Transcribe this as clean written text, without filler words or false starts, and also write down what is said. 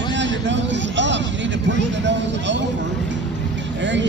Now your nose is up. You need to push the nose over. There you